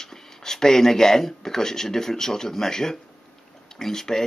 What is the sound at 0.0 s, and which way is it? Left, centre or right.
Speech, centre.